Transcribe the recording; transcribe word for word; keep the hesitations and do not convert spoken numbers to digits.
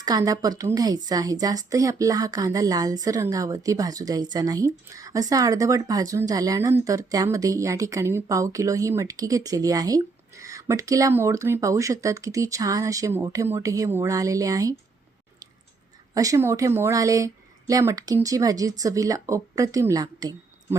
कांदा परतून घ्यायचा आहे. जास्तही आपल्याला हा कांदा लालसर रंगावरती भाजू द्यायचा नाही. असा अर्धवट भाजून झाल्यानंतर त्यामध्ये या ठिकाणी मी पाव किलो ही मटकी घेतलेली आहे. मटकीला मोड तुम्ही पाहू शकतात किती छान असे मोठे मोठे हे मोड आलेले आहे. असे मोठे मोड आलेल्या मटकींची भाजी चवीला अप्रतिम लागते.